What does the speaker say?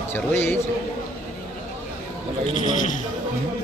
ചെറുത് ജയിച്ചു.